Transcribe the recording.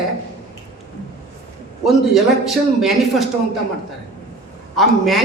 ಒಂದು election manifesto ಅಂತ ಮಾಡ್ತಾರೆ. ಆ.